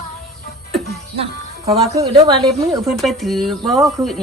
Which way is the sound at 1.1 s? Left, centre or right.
Centre.